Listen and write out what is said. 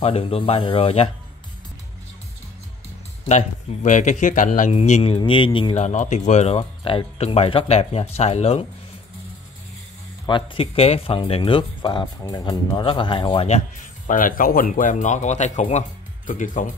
Qua đường Dolby R nha. Đây, về cái khía cạnh là nhìn là nó tuyệt vời rồi, tại trưng bày rất đẹp nha, size lớn. Có thiết kế phần đèn nước và phần đèn hình nó rất là hài hòa nha. Và là cấu hình của em nó có thấy khủng không? Cực kỳ khủng.